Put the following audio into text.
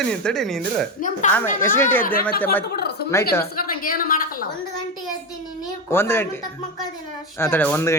ನೀನು ತಡಿ, ನೀನು ಆಮೇಲೆ ಎಷ್ಟು ಗಂಟೆ ಎದ್ದೆ ಮತ್ತೆ? ನೈಟ್? ಏನು ಮಾಡಕ್ಕಲ್ಲ. 1 ಗಂಟೆಗೆ ಎದ್ದೀನಿ, ನೀರು 1 ಗಂಟೆ. ಮಕ್ಕಳಿದ್ದೀನಿ. ಹಾಂ, ತಡೆ, 1.